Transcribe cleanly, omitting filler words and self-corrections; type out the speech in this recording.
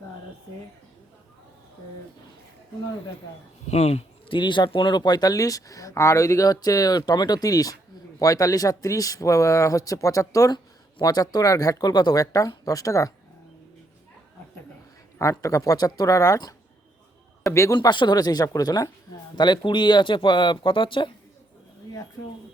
আর আছে 15 টাকা। 30 আর 15 45। আর ওইদিকে হচ্ছে টমেটো 30, 45 আর 30 হচ্ছে 75, 75। আর ঘ্যাটকল কত একটা? 10 টাকা? 8 টাকা। 8 টাকা, 75 আর 8। বেগুন 500 ধরেছে হিসাব করেছো না? তাহলে 20 আছে, কত হচ্ছে? ওই 100।